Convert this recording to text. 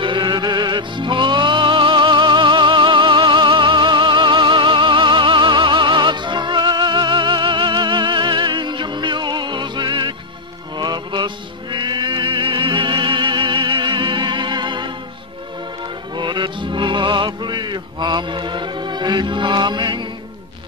Did it start? Strange music of the spheres, could its lovely hum be coming?